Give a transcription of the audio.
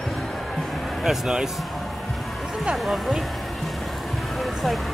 That's nice. Isn't that lovely? It's like.